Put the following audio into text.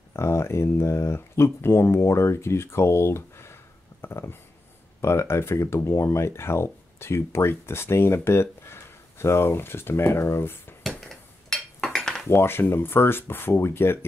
in the lukewarm water. You could use cold, but I figured the warm might help to break the stain a bit. So just a matter of washing them first before we get